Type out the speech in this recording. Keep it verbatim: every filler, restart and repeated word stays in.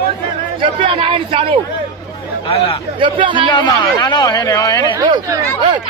Yɛ pia na ayɛ ne saa no. Yɛ pia na ayɛ ne saa no. Nana ɔhene ɔhene. Hey, hey.